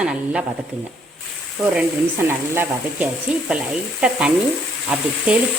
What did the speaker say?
நல்லா வதக்குங்க. ஒரு 2 நிமிஷம் நல்லா வதக்கியாச்சு. இப்போ லைட்டாக தண்ணி அப்படி தெளித்து.